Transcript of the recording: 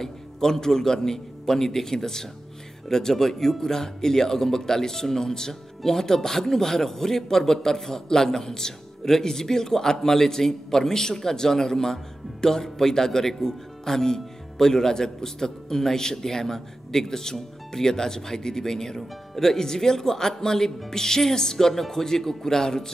Control गर्ने पनि देखिँदछ। र जब यो कुरा एलिया अगमवक्ताले सुन्नुहुन्छ, उहाँ त भाग्नु भएर होरेब पर्वततर्फ लाग्नुहुन्छ र इजबेलको आत्माले चाहिँ परमेश्वरका जनहरूमा डर पैदा गरेको हामी पहिलो राजाको पुस्तक 19 अध्यायमा देख्दछौँ, प्रिय दाजुभाइ दिदीबहिनीहरू। र इजबेलको आत्माले विशेष गर्न खोजेको कुराहरू।